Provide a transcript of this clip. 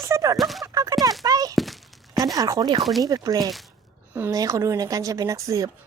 สะดุดล้มเอากระดาษไป กระดาษของเด็กคนนี้แปลกๆไหนขอดูหน่อยกันจะเป็นนักสืบ